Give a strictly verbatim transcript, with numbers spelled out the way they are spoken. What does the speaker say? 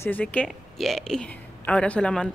Así es de que, yay. Ahora solamente.